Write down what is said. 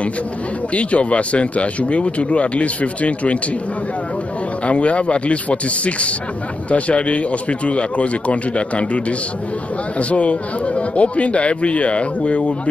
Each of our centers should be able to do at least 15, 20. And we have at least 46 tertiary hospitals across the country that can do this. And so, hoping that every year we will be